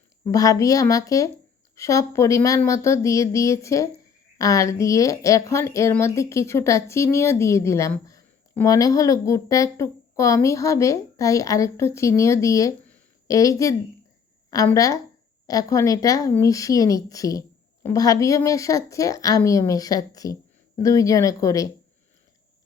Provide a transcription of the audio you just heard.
ভাবি আমাকে সব পরিমাণ মতো দিয়ে দিয়েছে। আর দিয়ে এখন এর মধ্যে কিছুটা চিনিও দিয়ে দিলাম। মনে হলো গুড়টা একটু কমই হবে, তাই আরেকটু চিনিও দিয়ে এই যে আমরা এখন এটা মিশিয়ে নিচ্ছি। ভাবিও মেশাচ্ছে, আমিও মেশাচ্ছি, দুইজনে করে।